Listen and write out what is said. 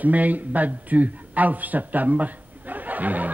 Mij bent u 11 september. Nee.